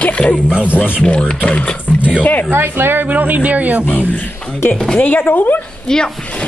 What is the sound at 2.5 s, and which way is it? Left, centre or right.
Speech, right.